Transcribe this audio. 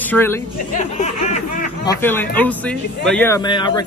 Shrilly. I'm feeling oozy. But yeah, man, I recommend.